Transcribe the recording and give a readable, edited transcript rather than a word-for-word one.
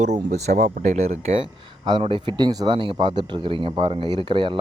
Room செவ்வாப்பேட்டையில் இருக்குது. அதனுடைய fittings தான் நீங்கள் பார்த்துட்ருக்குறீங்க. பாருங்கள், இருக்கிற எல்லா.